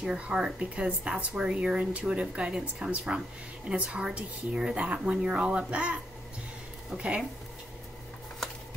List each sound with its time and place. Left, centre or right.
0.0 s speech: centre